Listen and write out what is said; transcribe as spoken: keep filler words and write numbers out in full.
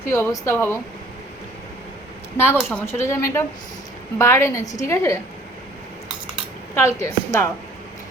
কী অবস্থা ভাবো না গো। সমস্যাটা যে আমি একটা বার এনেছি, ঠিক আছে, কালকে, দাঁড়াও।